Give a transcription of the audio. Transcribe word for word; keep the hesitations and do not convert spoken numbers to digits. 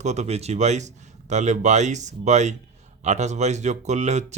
কত পেয়েছি? বাইশ। তাহলে বাইশ বাই আঠাশ বাইশ যোগ করলে হচ্ছে।